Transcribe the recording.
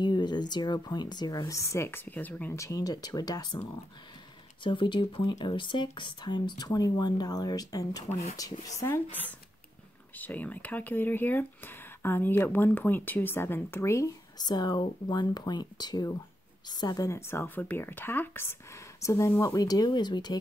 Use is 0.06 because we're going to change it to a decimal. So if we do 0.06 times $21.22, show you my calculator here, you get 1.273. So 1.27 itself would be our tax. So then what we do is we take